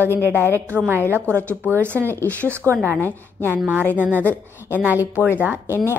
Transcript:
അതിന്റെ ഡയറക്ടറുമായുള്ള കുറച്ചു personal issues കൊണ്ടാണ് ഞാൻ മാറി നിന്നത്. എന്നാൽ ഇപ്പോഴിതാ എന്നെ